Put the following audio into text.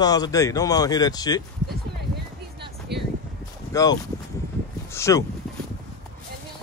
Times a day. Don't want to hear that shit. This one right here, he's not scary. Go. Shoo.